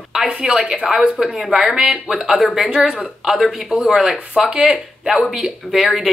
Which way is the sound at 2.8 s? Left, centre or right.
Centre.